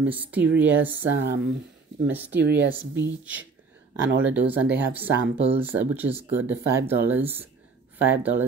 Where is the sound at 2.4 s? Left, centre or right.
Right.